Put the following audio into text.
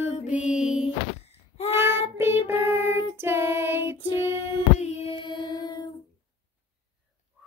Ruby. Happy birthday to you.